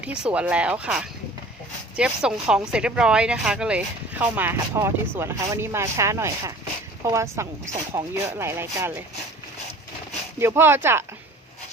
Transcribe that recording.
ที่สวนแล้วค่ะ เจฟส่งของเสร็จเรียบร้อยนะคะ ก็เลยเข้ามาหาพ่อที่สวนนะคะ วันนี้มาช้าหน่อยค่ะ เพราะว่าสั่งส่งของเยอะหลายรายการเลย เดี๋ยวพ่อจะ